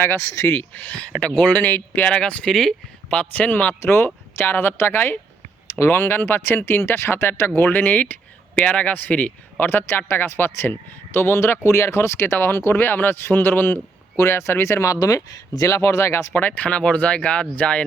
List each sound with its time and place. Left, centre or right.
0.0 s speech: left
0.7 s speech: left
2.5 s speech: centre
3.1 s speech: left
3.8 s speech: left
9.6 s speech: left
14.2 s speech: left
16.4 s speech: left